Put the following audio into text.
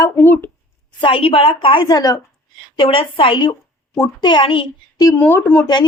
उठ सायली बाळा, काय झालं? तेवढ्यात सायली उठते आणि ती मोठमोठ्याने.